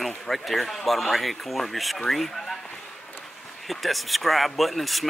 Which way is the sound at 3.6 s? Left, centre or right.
Centre.